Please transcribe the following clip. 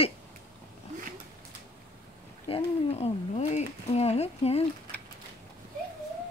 Yan yung ulo. Yan, yan.